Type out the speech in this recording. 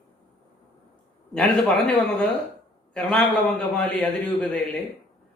ഞാനിത് പറഞ്ഞു വന്നത് എറണാകുളം അങ്കമാലി അതിരൂപതയിലെ